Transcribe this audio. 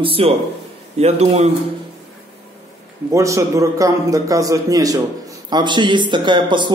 Все, я думаю, больше дуракам доказывать нечего. А вообще есть такая пословица.